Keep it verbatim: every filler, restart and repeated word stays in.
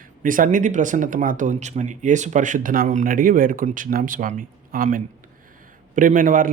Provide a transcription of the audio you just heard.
మీ సన్నిధి ప్రసన్నత మాతో ఉంచమని యేసు పరిశుద్ధ నామం అడిగి వేడుకుంటున్నాం స్వామి, ఆమెన్. ప్రియమైన వారు.